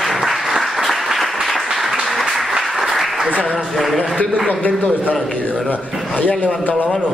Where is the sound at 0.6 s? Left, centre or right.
Centre.